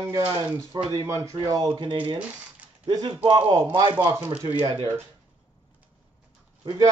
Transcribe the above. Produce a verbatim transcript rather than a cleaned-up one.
Guns for the Montreal Canadiens. This is bo- oh, my box number two. Yeah, Derek. We've got.